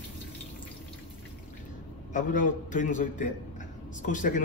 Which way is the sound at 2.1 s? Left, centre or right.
Left.